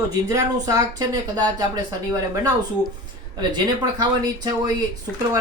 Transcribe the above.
જીંજરાનું શાક છે ને કદાચ આપણે શનિવારે બનાવશું, એટલે જેને પણ ખાવાની ઈચ્છા હોય શુક્રવારે.